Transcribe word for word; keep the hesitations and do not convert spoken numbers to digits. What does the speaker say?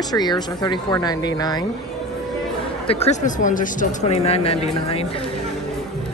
Ears are thirty-four ninety-nine. The Christmas ones are still twenty-nine ninety-nine.